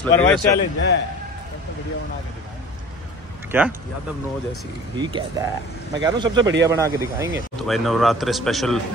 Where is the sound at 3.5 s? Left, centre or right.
Centre.